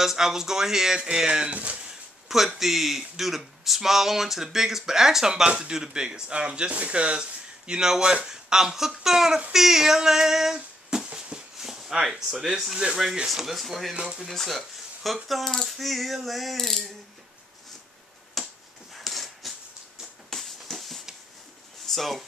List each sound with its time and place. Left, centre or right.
0.0 s speech: centre
1.5 s speech: right
2.2 s ratchet: centre
3.2 s speech: centre
9.5 s a sound: centre
12.9 s speech: centre
13.3 s ratchet: centre
13.9 s speech: centre
14.2 s ratchet: centre
18.4 s finger snapping: centre
18.9 s a sound: centre
20.2 s music: centre
21.8 s speech: centre